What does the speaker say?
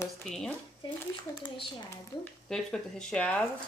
Rosquinha. 3 biscoitos recheados. 3 biscoitos recheados.